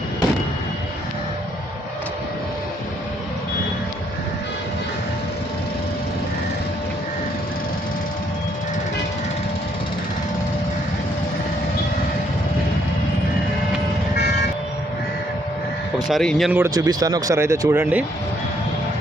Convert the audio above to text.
ఒకసారి ఇంజన్ కూడా చూపిస్తాను, ఒకసారి అయితే చూడండి.